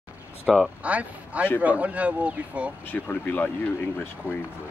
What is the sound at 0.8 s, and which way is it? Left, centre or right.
Speech, centre.